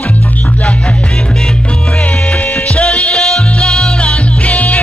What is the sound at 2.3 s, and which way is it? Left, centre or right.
Music, left.